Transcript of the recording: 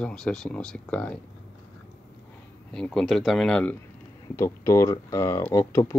Vamos a ver si no se cae. Encontré también al Doctor Octopus.